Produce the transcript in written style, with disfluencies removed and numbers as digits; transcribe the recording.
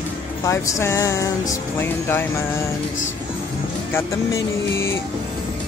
5 cents, playing diamonds. Got the mini.